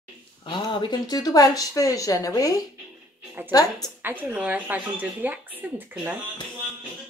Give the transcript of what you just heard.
Oh, we're going to do the Welsh version, are we? I don't know if I can do the accent, can I?